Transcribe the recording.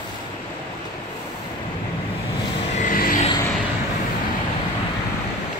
(no speech)